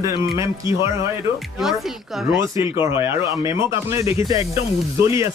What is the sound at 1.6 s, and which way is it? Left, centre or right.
Speech, centre.